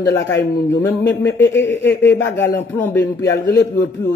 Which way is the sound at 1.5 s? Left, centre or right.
Left.